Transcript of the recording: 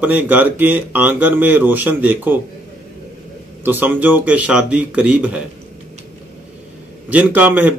अपने घर के आंगन में रोशन देखो तो समझो कि शादी करीब है। जिनका।